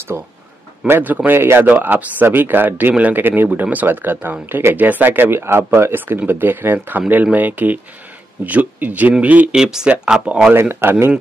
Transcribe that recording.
दोस्तों, मैं ध्रुव कुमार यादव आप सभी का ड्रीम इलेवन के न्यू वीडियो में स्वागत करता हूं। ठीक है, जैसा कि अभी आप स्क्रीन पर देख रहे हैं थंबनेल में कि जो जिन भी ऐप से आप ऑनलाइन अर्निंग